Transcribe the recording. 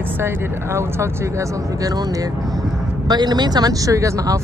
Excited. I will talk to you guys once we get on there. But in the meantime, I need to show you guys my outfit.